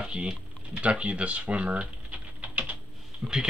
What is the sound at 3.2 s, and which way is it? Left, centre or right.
Speech, centre.